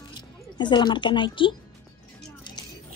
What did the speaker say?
Es de la marca Nike.